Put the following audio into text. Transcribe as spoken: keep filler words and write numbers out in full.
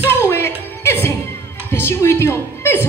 所有的一切，就是为着欲。